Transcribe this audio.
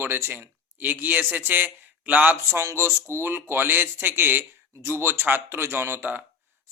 করেছেন। এগিয়ে এসেছে ক্লাব, সংঘ, স্কুল, কলেজ থেকে যুব ছাত্র জনতা।